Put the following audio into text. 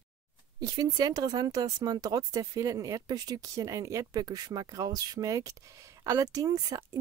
Ich finde es sehr interessant, dass man trotz der fehlenden Erdbeerstückchen einen Erdbeergeschmack rausschmeckt. Allerdings